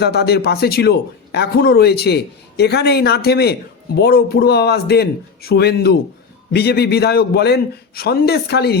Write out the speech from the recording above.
তাদের পাশে ছিল, এখনও রয়েছে। এখানেই না থেমে বড় পূর্বাভাস দেন শুভেন্দু। বিজেপি বিধায়ক বলেন, সন্দেশখালীর।